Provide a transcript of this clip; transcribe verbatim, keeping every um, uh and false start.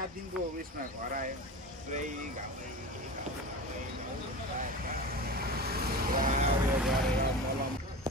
सात दिनको उयसमा घर आयो, पुरै घाउ घाउ घाउ। पुरा उयो गरेर मलम।